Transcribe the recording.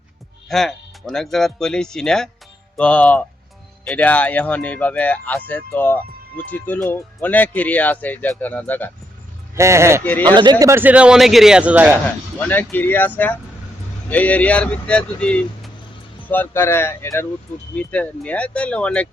হ্যাঁ, অনেক জায়গা কইলেই চিনে। তো এটা এখন এইভাবে আছে, তো উচিত হলো অনেক এরিয়া আছে এই জেলখানা জায়গা। হ্যাঁ হ্যাঁ, আমরা দেখতে পাচ্ছি এটা অনেক এরিয়া আছে জায়গা। হ্যাঁ, অনেক এরিয়া আছে। এই এরিয়ার ভিতরে যদি সরকারে এটার উদ্যোগ নিতে নেয় তাহলে অনেক।